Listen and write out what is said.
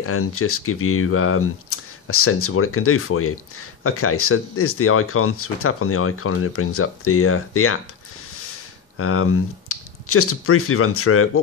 And just give you a sense of what it can do for you. Okay, so there's the icon. So we tap on the icon and it brings up the app. Just to briefly run through it, what